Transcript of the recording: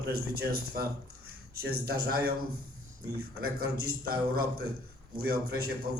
Zwycięstwa się zdarzają i rekordzista Europy, mówię o okresie.